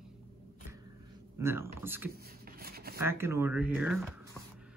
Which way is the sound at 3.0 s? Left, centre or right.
Centre.